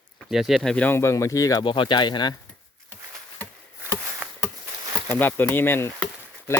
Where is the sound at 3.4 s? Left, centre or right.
Left.